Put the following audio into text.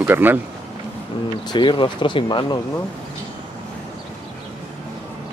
Carnal. Sí, rostros y manos, ¿no?